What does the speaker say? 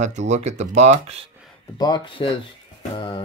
Have to look at the box. The box says